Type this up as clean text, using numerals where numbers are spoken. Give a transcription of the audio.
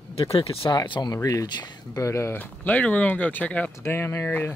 The crooked sites on the ridge. But later we're gonna go check out the dam area.